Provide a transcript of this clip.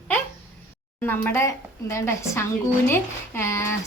നമ്മുടെ എന്താ ശങ്കുവിന്.